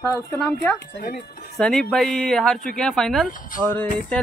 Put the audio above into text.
हाँ, उसका नाम क्या? सनीफ भाई हार चुके हैं फाइनल। और इतने।